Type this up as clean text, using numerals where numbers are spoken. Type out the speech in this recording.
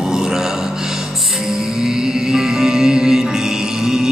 Finita.